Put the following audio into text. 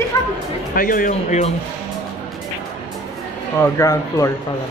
Ay, yung oh, ground floor pala.